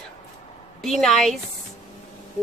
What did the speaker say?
Be nice.